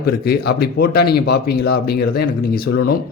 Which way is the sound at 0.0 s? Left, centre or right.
Left.